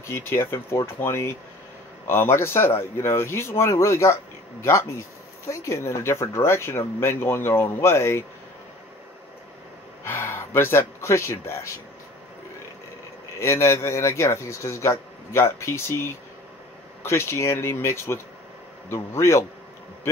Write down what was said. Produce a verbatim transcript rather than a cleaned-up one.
T F M four twenty. Um, like I said, I you know, he's the one who really got, got me thinking in a different direction of men going their own way. But it's that Christian bashing. And, and again, I think it's 'cause it's got, got P C Christianity mixed with the real